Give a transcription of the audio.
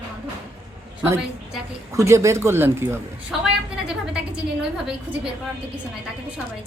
মাধ্যমে। মানে সবাই যাকে খুঁজে বের করলেন কিভাবে? সবাই আপনারা যেভাবে তাকে চিনেন ওইভাবেই খুঁজে বের করার তো কিছু নাই, তাকে তো সবাই।